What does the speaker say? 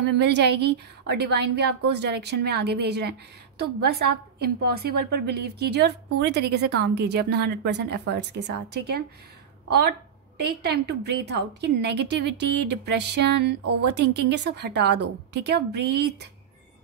हमें मिल जाएगी और डिवाइन भी आपको उस डायरेक्शन में आगे भेज रहे हैं। तो बस आप इम्पॉसिबल पर बिलीव कीजिए और पूरे तरीके से काम कीजिए अपना 100% एफर्ट्स के साथ, ठीक है। और take time to breathe out, कि negativity, depression, over thinking ये सब हटा दो, ठीक है। ब्रीथ।